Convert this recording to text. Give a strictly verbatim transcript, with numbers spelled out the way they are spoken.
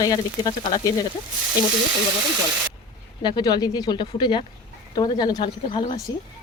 হয়ে গেছে, দেখতে পাচ্ছ কালার চেঞ্জ হয়ে গেছে। এই মধ্যে দিয়ে পরিমাণ মতন জল। দেখো জল দিয়ে দিয়ে ঝোলটা ফুটে যাক। তোমরা তো জানো ঝাল খেতে ভালোবাসি।